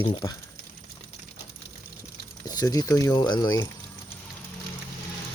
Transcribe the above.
Pa. So dito yung ano eh.